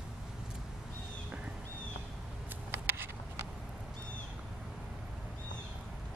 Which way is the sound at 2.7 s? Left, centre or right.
Right.